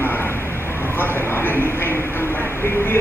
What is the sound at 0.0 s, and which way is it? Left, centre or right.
Vehicle, left.